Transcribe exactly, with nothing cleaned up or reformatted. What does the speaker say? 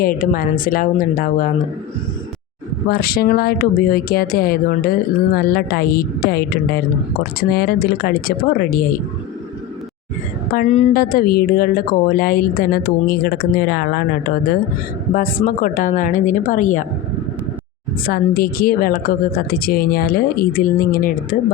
ആയിട്ട് മനസ്സിലാവുന്നുണ്ടാവുക എന്ന്. വർഷങ്ങളായിട്ട് ഉപയോഗിക്കാത്ത ആയതുകൊണ്ട് ഇത് നല്ല ടൈറ്റായിട്ടുണ്ടായിരുന്നു. കുറച്ച് നേരം ഇതിൽ കളിച്ചപ്പോൾ റെഡിയായി. പണ്ടത്തെ വീടുകളുടെ കോലായിൽ തന്നെ തൂങ്ങിക്കിടക്കുന്ന ഒരാളാണ് കേട്ടോ ഇത്. ഭസ്മക്കൊട്ട എന്നാണ് ഇതിന് പറയുക. സന്ധ്യയ്ക്ക് വിളക്കൊക്കെ കത്തിച്ച് കഴിഞ്ഞാൽ ഇതിൽ നിന്നിങ്ങനെ എടുത്ത്.